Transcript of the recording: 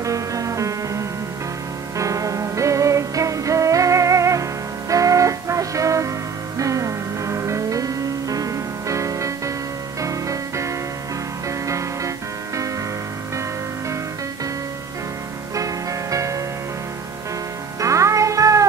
From me, but it can't take this precious memory. I